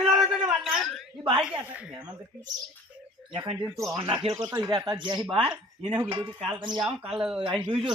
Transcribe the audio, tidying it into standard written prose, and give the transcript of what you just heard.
એ બહાર ગયા હતા મહેમાન ગતિ. એખાન જઈને તું હવે નાખી તો હીરા હતા જ્યાં બહાર. એને શું કીધું કે કાલ તમે આવો, કાલ અહીં જોઈ જો.